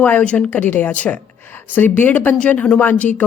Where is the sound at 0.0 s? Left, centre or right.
Left.